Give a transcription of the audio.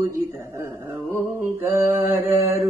పూజిత ఓంకార.